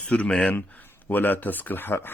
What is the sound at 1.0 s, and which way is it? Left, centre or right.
Speech, left.